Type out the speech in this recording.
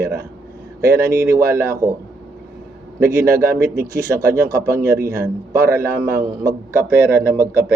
Kaya naniniwala ako na ginagamit ni Chiz ang kanyang kapangyarihan para lamang magkapera na magkapera.